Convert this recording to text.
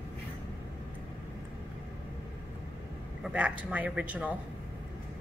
We're back to my original.